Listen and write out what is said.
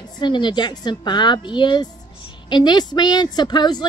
And the Jackson 5 is. And this man supposedly